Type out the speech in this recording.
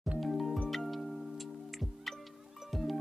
(no speech)